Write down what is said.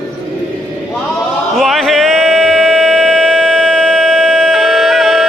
Waheguru.